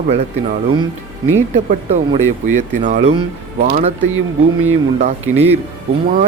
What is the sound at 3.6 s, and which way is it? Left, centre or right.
Speech, right.